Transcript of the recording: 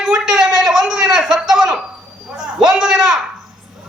ಹುಟ್ಟಿದ ಮೇಲೆ ಒಂದು ದಿನ ಸತ್ತವನು ಒಂದು ದಿನ.